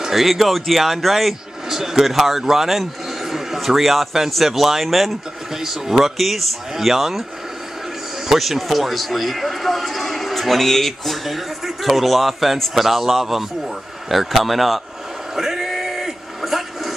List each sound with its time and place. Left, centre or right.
0.1 s speech: centre
1.7 s a man's voice: centre
5.6 s speech: centre
8.3 s a man's voice: centre
15.3 s male singing: centre
16.3 s a sound: centre